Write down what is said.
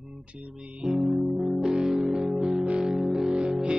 To me.